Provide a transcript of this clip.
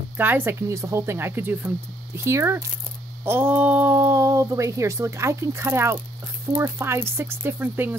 Guys, I can use the whole thing. I could do from here all the way here. So like I can cut out 4, 5, 6 different things.